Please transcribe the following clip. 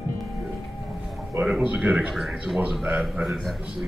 But it was a good experience. It wasn't bad. I didn't have to sleep.